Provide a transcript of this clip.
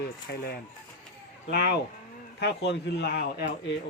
ไทยแลนด์ ลาว ถ้าคนคือลาว LAO.